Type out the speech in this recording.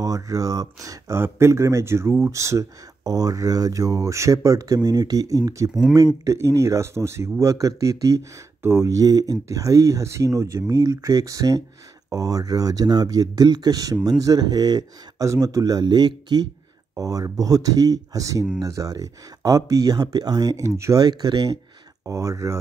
और pilgrimage roots और जो शेपर्ड कम्युनिटी, इनकी मूवमेंट इन्हीं रास्तों से हुआ करती थी। तो ये इंतहाई हसीन व जमील ट्रैक्स हैं और जनाब ये दिलकश मंज़र है अज़मतुल्लाह लेक की और बहुत ही हसीन नज़ारे। आप भी यहाँ पे आएँ, इंजॉय करें और।